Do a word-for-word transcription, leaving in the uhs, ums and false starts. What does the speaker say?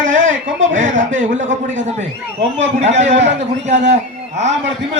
ஏய், கொம்ப பிடிக்காத. ஏய் தம்பி, உள்ள கொம்பு பிடிக்காத தம்பி. கொம்ப பிடிக்காத. தம்பி, உள்ள இருந்து பிடிக்காத. ஆம்பளை திமிரு.